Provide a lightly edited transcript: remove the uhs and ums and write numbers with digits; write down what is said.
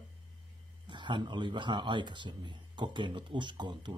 Hän oli vähän aikaisemmin kokenut uskoon.